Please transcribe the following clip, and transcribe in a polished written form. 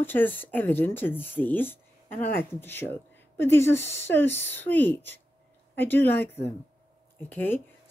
Not as evident as these, and I like them to show. But these are so sweet. I do like them. Okay.